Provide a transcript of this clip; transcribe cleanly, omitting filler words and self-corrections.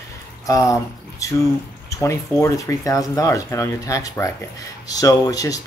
To $2,400 to $3,000, depending on your tax bracket. So it's just